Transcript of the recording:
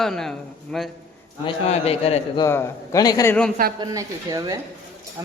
ને મહેશમાં બે કરે છે. તો ઘણી ખરી રૂમ સાફ કરી નાખી છે હવે.